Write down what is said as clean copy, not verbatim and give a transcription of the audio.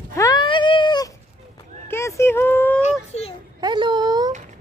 हाय, कैसी हो? हेलो।